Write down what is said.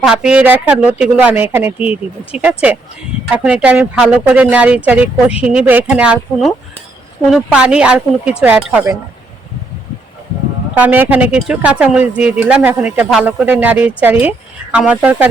ভাপিয়ে রাখা লতিগুলো আমি এখানে দিয়ে দিব, ঠিক আছে? এখন এটা আমি ভালো করে নাড়িয়ে চাড়িয়ে কষিয়ে নিব। এখানে আর কোনো পানি আর কোনো কিছু অ্যাড হবে না। তো আমি এখানে কিছু কাঁচামরিচ দিয়ে দিলাম। এখন এটা ভালো করে নাড়িয়ে চাড়িয়ে আমার তরকারি।